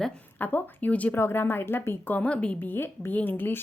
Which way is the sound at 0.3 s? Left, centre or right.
Left.